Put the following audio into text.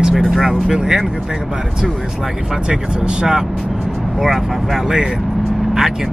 Aspect of drivability. And the good thing about it too is like if I take it to the shop or if I valet it, I can